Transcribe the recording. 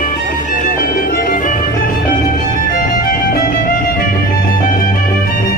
(no speech)